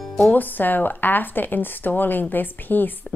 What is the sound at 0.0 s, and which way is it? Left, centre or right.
Music, centre.